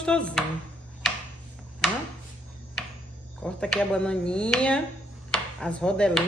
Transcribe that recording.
Gostosinho. Tá? Corta aqui a bananinha, as rodelinhas.